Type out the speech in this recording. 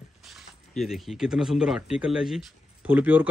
ये देखिए कितना सुंदर आर्टिकल है जी, फुल प्योर।